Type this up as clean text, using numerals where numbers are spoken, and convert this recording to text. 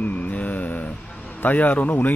예, 다이아로는 운행이.